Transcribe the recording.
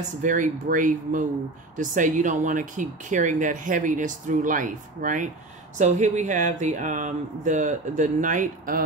That's a very brave move to say you don't want to keep carrying that heaviness through life, right? So here we have the Knight.